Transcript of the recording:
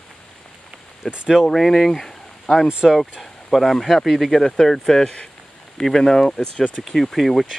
It's still raining. I'm soaked, but I'm happy to get a third fish, even though it's just a QP, which